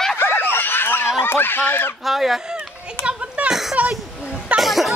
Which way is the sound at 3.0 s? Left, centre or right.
Right.